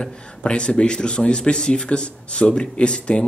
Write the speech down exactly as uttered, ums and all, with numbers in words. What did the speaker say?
Para receber instruções específicas sobre esse tema.